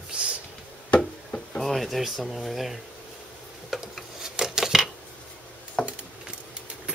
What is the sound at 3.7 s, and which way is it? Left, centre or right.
Rub, centre.